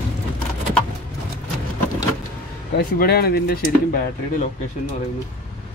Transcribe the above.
Guys, ഇവിടെയാണ് ഇതിന്റെ ശരിക്കും ബാറ്ററിയുടെ ലൊക്കേഷൻ എന്ന് പറയുന്നത്.